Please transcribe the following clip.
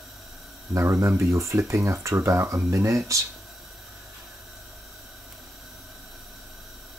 Now remember, you're flipping after about a minute.